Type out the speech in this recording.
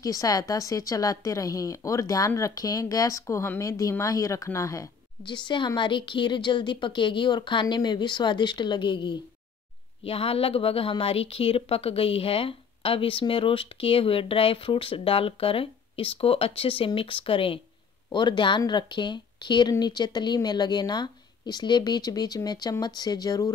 की सहायता से चलाते रहें और ध्यान रखें गैस को हमें धीमा ही रखना है, जिससे हमारी खीर जल्दी पकेगी और खाने में भी स्वादिष्ट लगेगी। यहाँ लगभग हमारी खीर पक गई है। अब इसमें रोस्ट किए हुए ड्राई फ्रूट्स डालकर इसको अच्छे से मिक्स करें और ध्यान रखें खीर नीचे तली में लगे ना, इसलिए बीच बीच में चम्मच से ज़रूर।